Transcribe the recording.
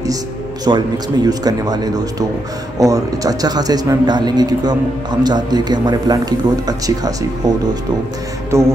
इस soil mix में use करने वाले हैं दोस्तों। और अच्छा खासा इसमें हम डालेंगे क्योंकि हम चाहते हैं कि हमारे प्लांट की ग्रोथ अच्छी खासी हो दोस्तों। तो।